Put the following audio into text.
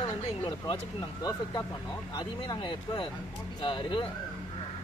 வந்து எங்களோட ப்ராஜெக்ட் நாங்கள் பர்ஃபெக்டாக பண்ணோம். அதையுமே நாங்கள் எப்போ.